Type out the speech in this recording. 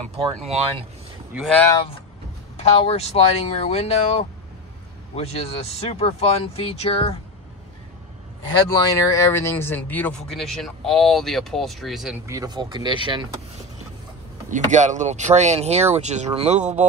Important one. You have power sliding rear window, which is a super fun feature. Headliner, everything's in beautiful condition. All the upholstery is in beautiful condition. You've got a little tray in here, which is removable.